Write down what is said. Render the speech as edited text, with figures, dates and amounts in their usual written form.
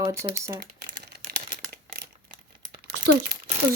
Оце все. Кстати, а.